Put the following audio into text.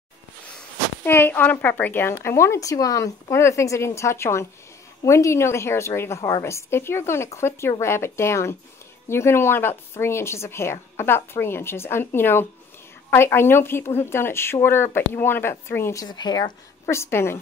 Hey, Autumn Prepper again. I wanted to, one of the things I didn't touch on, when do you know the hair is ready to harvest? If you're going to clip your rabbit down, you're going to want about 3 inches of hair. About 3 inches. You know, I know people who've done it shorter, but you want about 3 inches of hair for spinning.